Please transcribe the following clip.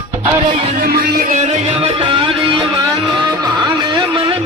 અરે યજમલ ઘર અવતારી વાલો ભાવે મન.